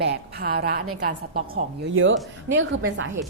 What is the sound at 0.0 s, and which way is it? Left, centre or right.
A woman's voice, right.